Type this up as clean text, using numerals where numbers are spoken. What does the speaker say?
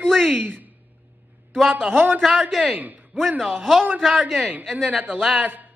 Leads throughout the whole entire game, win the whole entire game, and then at the last